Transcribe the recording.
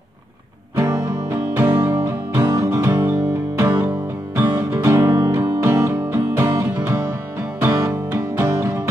(no speech)